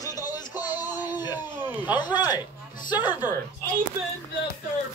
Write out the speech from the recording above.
With all his clothes. Yeah. All right, server, open the third.